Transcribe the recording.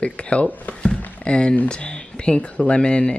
Kelp and pink lemon.